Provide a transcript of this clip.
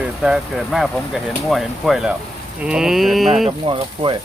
แต่เกิดมาผมก็เห็นงัวเห็นควายแล้ว ผมก็เกิดมากับงัวกับควาย